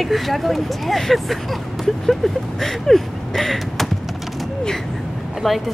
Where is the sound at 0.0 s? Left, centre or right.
Centre.